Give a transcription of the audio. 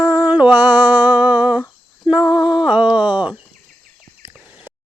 luaj no.